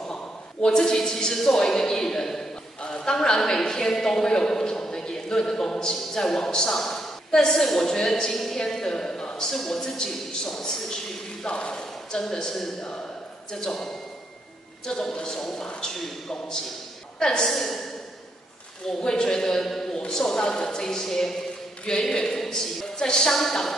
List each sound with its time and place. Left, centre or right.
0.1 s a man's voice: centre
14.9 s a woman's voice: centre
17.5 s a woman's voice: centre
18.9 s a woman's voice: centre